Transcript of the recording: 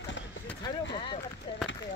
Царай.